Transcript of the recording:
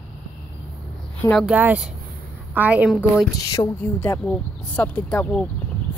Now guys, I am going to show you something that will